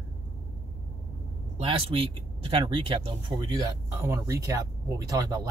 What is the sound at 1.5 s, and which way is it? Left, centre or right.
Speech, right.